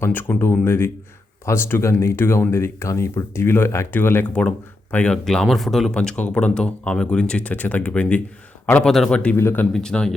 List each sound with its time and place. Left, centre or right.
0.0 s speech: left
4.4 s speech: centre
5.1 s speech: centre
5.9 s speech: centre
9.3 s speech: left
9.7 s speech: centre